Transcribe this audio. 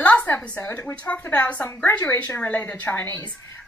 Last episode, we talked about some graduation-related Chinese.